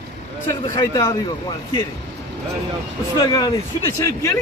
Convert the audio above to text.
Chiqdi, qaytari yo'q. Mana keling. Ushlaganingiz shunda chiqib keling.